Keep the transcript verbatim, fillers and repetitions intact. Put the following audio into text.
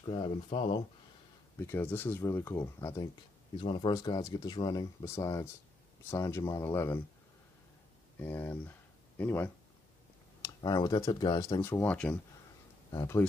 Subscribe and follow, because this is really cool. I think he's one of the first guys to get this running besides CyanogenMod eleven. And anyway, all right, well, that's it, guys. Thanks for watching. Uh, please.